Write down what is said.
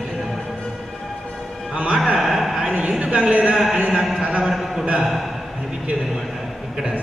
ఆ మాట ఆయన ఎందుకు అనలేదా అని నాకు చాలా వరకు కూడా అనిపించేది అనమాట. ఇక్కడ.